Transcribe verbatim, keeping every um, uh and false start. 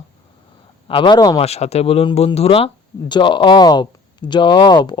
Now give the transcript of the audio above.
আবারও আমার সাথে বলুন বন্ধুরা, জব, জব।